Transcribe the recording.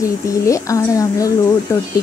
രീതിയിൽ ആണ് നമ്മൾ ഗ്ലൂ ഇട്ടൊട്ടി.